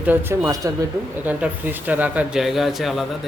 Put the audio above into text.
এটা হচ্ছে master bedroom, এখানটা ফ্রিজটা রাখার জায়গা আছে আলাদা।